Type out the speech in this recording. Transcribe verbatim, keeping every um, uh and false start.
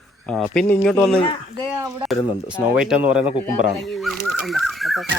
ആ, പിന്നെ ഇങ്ങോട്ട് വന്ന് ദേ അവിടെ വരുന്നുണ്ട്. സ്നോ വൈറ്റ് എന്ന് പറയുന്ന കുക്കുംബറാണ്. ഇത് ഉണ്ടോ? അപ്പൊ.